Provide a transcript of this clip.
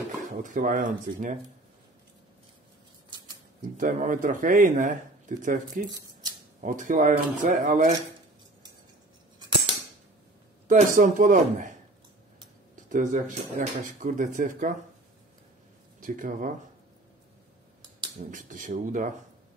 Odchylających, nie? Tutaj mamy trochę inne te cewki odchylające, ale też są podobne. To jest jakaś kurde cewka ciekawa. Nie wiem, czy to się uda.